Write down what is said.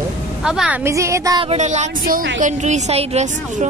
अब हामी चाहिँ यताबाट लाग्छौँ country side restaurant.